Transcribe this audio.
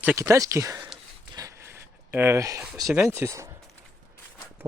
Це китайський сіненсіс.